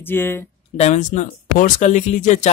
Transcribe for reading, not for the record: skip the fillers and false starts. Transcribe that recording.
लीजिए, dimensional force का लिख लीजिए।